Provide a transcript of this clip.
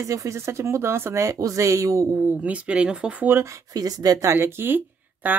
Eu fiz essa mudança, né? Usei me inspirei no Fofura, fiz esse detalhe aqui, tá?